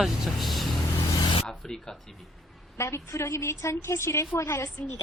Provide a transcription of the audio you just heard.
진짜. 아프리카 TV. 마빅프로님이 1000 cash를 후원하였습니다.